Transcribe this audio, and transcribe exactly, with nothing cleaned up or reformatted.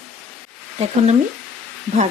এখন আমি।